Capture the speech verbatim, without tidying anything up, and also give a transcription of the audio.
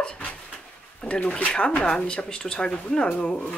Und der Loki kam gar nicht. Ich habe mich total gewundert. So,